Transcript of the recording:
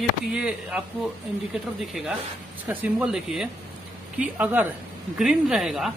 ये आपको इंडिकेटर दिखेगा, इसका सिंबल देखिए कि अगर ग्रीन रहेगा।